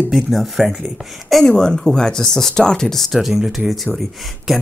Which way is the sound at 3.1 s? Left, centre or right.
Centre.